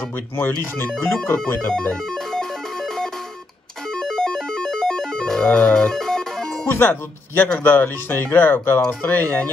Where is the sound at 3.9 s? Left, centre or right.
Centre.